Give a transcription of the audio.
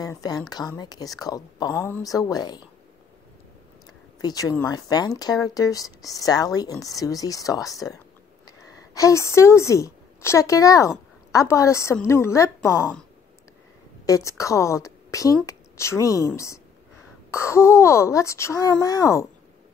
Fan comic is called Balms Away, featuring my fan characters Sally and Susie Sawcer. Hey Susie, check it out. I bought us some new lip balm. It's called Pink Dreams. Cool, let's try them out.